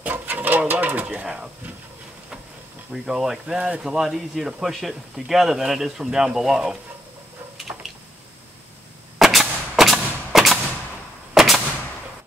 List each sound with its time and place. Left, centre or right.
0.0 s sewing machine: right
1.2 s speech: centre
2.9 s speech: centre
9.2 s a sound: centre
11.3 s gunshot: centre